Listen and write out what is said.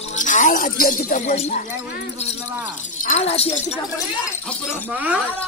ஆளாத்தி எடுத்துட்டா போறீங்க, ஆளாத்தி எடுத்துட்டா போறீங்க. அப்புறமா.